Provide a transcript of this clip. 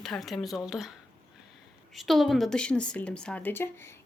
Tertemiz oldu. Şu dolabın da dışını sildim sadece.